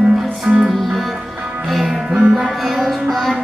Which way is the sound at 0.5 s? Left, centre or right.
Centre.